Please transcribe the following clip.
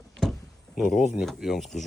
Ну, розмір, я вам скажу.